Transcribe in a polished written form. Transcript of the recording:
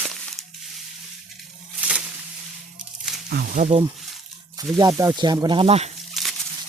เอาครับผม ขออนุญาตไปเอาแขมก่อนนะครับนะ